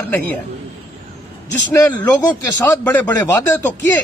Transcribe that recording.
नहीं है, जिसने लोगों के साथ बड़े बड़े वादे तो किए।